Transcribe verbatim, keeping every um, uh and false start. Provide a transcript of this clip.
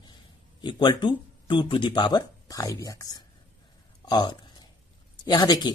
equal to two to the power five x. और यहां देखिए।